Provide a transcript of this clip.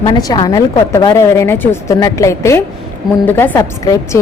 మన ఛానల్ కొత్తవారు ఎవరైనా చూస్తున్నట్లయితే ముందుగా సబ్స్క్రైబ్.